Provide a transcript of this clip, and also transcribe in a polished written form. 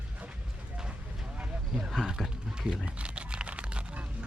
เดี๋ยวหากันมันคืออะไร